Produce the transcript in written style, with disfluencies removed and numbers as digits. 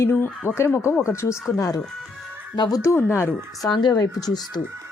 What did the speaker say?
నేను ఒకరి ముఖం ఒకరు చూసుకున్నారు. నవ్వుతూ ఉన్నారు సాంగే వైపు చూస్తూ.